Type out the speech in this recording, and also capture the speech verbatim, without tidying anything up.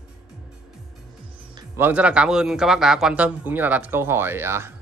Vâng, rất là cảm ơn các bác đã quan tâm cũng như là đặt câu hỏi. À,